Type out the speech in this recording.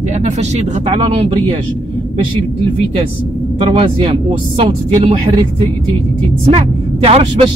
لأن فاش يضغط على l'embrayage باش يبدل ال vitesse troisième والصوت ديال المحرك تيتسمع، تعرفش باش.